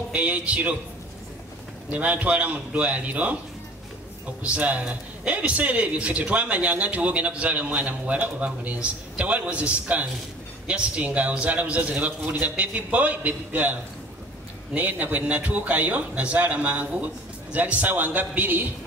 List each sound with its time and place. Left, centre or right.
0.1 s speech: right
1.9 s a man's voice: right
4.4 s a man's voice: centre